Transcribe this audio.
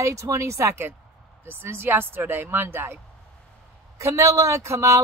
22nd. This is yesterday, Monday. Kamala.